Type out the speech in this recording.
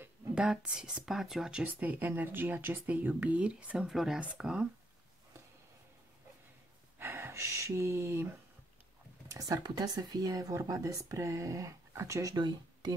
Dați spațiu acestei energii, acestei iubiri să înflorească și s-ar putea să fie vorba despre acești doi.